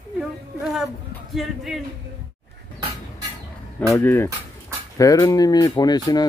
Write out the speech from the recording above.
You have children. 여기 베르님이 보내시는.